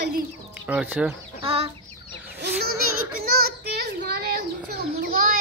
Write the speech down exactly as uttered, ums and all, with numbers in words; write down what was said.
अच्छा। हाँ, इन्होंने इतना तेज मारा एक दूसरे को मुर्गा।